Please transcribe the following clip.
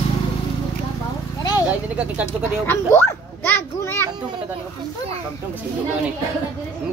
Dahil hindi ka kikadto ka diyo. Ambor! Gago na yan. Kadto ka gani. Kadto ka siguro gani.